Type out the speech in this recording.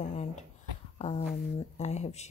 And I have